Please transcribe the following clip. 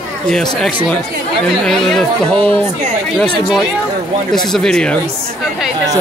Yes, excellent. And the whole rest of what this is a video. Okay.